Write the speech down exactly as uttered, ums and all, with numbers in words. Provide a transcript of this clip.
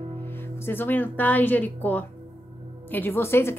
Vocês vão entrar em Jericó. É de vocês.